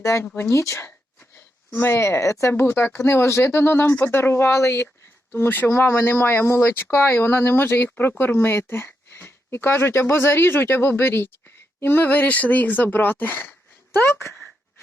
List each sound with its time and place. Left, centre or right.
0.0 s speech: left
1.7 s speech: left
2.5 s speech: left
5.3 s speech: left